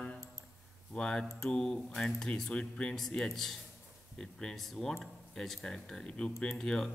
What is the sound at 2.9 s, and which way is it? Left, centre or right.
A man's voice, centre.